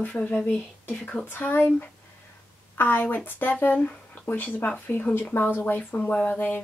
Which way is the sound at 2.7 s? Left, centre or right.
Left.